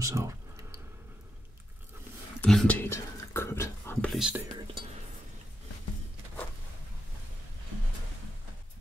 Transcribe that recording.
Yourself. Indeed. Good. I'm pleased to hear it.